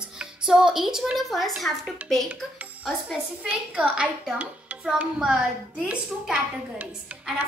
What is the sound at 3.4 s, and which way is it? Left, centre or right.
Speech, right.